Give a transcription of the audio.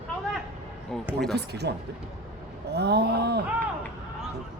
어, 골이다. 패스 개 좋았는데? 아.